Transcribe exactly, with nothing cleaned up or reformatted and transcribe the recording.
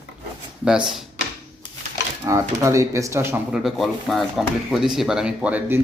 ব্যাস, টোটাল এই পেজটা সম্পূর্ণরূপে কল কমপ্লিট করে দিয়েছি। এবার আমি পরের দিন।